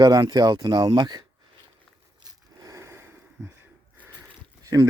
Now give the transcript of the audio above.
Garanti altına almak. Şimdi.